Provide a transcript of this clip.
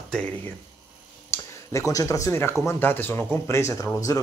Batteriche. Le concentrazioni raccomandate sono comprese tra lo 0.